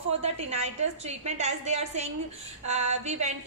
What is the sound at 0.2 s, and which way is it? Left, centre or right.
A woman's voice, centre.